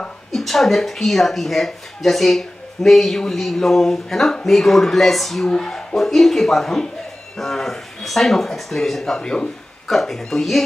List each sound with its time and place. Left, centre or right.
0.3 s speech: centre
5.5 s speech: centre